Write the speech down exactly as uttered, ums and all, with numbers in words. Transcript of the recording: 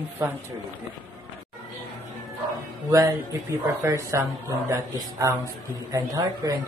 Fun to read. Well, if you prefer something that is angsty and heart-wrenching,